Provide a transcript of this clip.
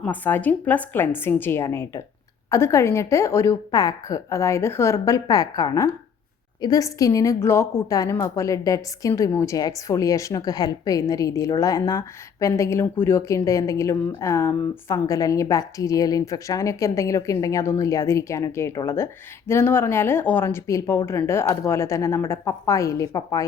Massaging plus cleansing ചെയ്യാനായിട്ട്. അത് കഴിഞ്ഞിട്ട് ഒരു പാക്ക്, അതായത് ഹെർബൽ പാക്കാണ്. ഇത് സ്കിന്നിന് ഗ്ലോ കൂട്ടാനും അതുപോലെ dead skin remove ചെയ്യാൻ, എക്സ്ഫോളിയേഷനൊക്കെ ഹെൽപ്പ് ചെയ്യുന്ന രീതിയിലുള്ള, എന്നാൽ ഇപ്പോൾ എന്തെങ്കിലും കുരുവൊക്കെ ഉണ്ട്, എന്തെങ്കിലും ഫംഗൽ അല്ലെങ്കിൽ ബാക്ടീരിയൽ ഇൻഫെക്ഷൻ അങ്ങനെയൊക്കെ എന്തെങ്കിലുമൊക്കെ ഉണ്ടെങ്കിൽ അതൊന്നും ഇല്ലാതിരിക്കാനൊക്കെ ആയിട്ടുള്ളത്. ഇതിലെന്ന് പറഞ്ഞാൽ orange peel powder ഉണ്ട്. അതുപോലെ തന്നെ നമ്മുടെ പപ്പായയില്ലേ, പപ്പായ.